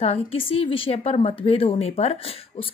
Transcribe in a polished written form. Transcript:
था कि किसी विषय पर मतभेद होने पर।